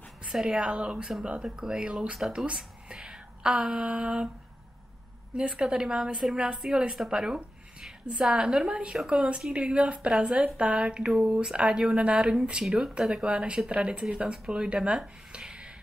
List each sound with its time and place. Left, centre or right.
0.3 s a woman's voice: centre
0.6 s speech: right
5.3 s speech: right